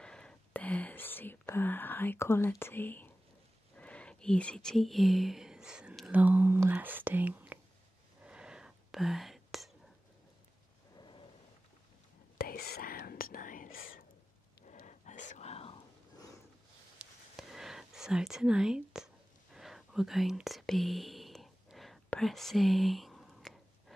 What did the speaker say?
They're super high quality, easy to use, and long lasting, but they sound nice as well. So tonight we're going to be pressing.